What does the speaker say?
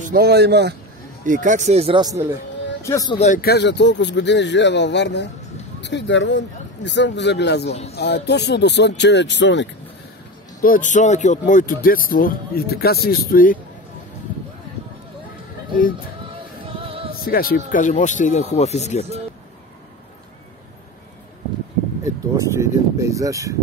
Основа има и как са израснали. Честно да ви кажа, толкова с години живея във Варна, той дърво не съм го забелязвал. А е точно до слънчевия часовник. Той часовник е от моето детство и така си стои. И сега ще ви покажем още един хубав изглед. Ето още един пейзаж.